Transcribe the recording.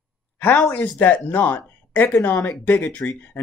How is that not economic bigotry and